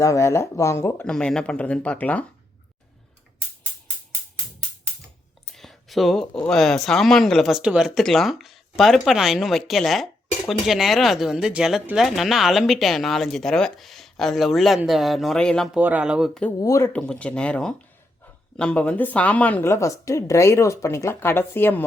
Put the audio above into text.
தான் வேலை. வாங்கோ நம்ம என்ன பண்ணுறதுன்னு பார்க்கலாம். ஸோ சாமான்களை ஃபஸ்ட்டு வறுத்துக்கலாம். பருப்பை நான் இன்னும் வைக்கலை. கொஞ்ச நேரம் அது வந்து ஜலத்தில் நல்லா அலம்பிட்டேன் 4-5 தடவை. அதில் உள்ள அந்த நுரையெல்லாம் போகிற அளவுக்கு ஊறட்டும் கொஞ்சம் நேரம். நம்ம வந்து சாமான்களை first dry roast பண்ணிக்கலாம். கடைசியாக.